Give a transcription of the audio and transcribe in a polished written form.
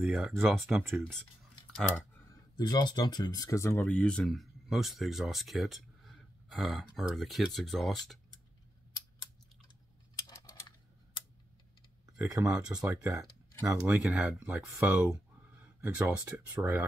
The exhaust dump tubes. The exhaust dump tubes, because I'm going to be using most of the exhaust kit, or the kit's exhaust. They come out just like that. Now the Lincoln had like faux exhaust tips, right?